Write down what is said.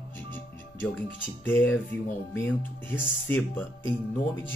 de alguém que te deve um aumento, receba em nome de